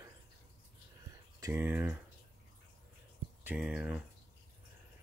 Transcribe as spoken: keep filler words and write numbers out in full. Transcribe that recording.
Two, two.